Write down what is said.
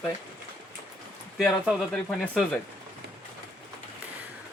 13-14 तरी फण्या सहज आहेत.